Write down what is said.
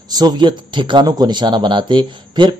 Soviet ठिकानों को निशाना बनाते, फिर।